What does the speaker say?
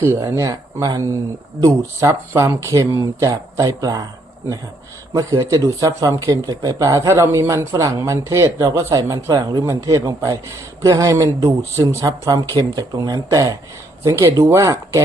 ขือเนี่ยมันดูดซับความเค็มจากไตปลานะครับมะเขือจะดูดซับความเค็มจากไตปลา ถ้าเรามีมันฝรั่งมันเทศ เราก็ใส่มันฝรั่งหรือมันเทศลงไป เพื่อให้มันดูดซึมซับความเค็มจากตรงนั้น แต่สังเกตดูว่าแก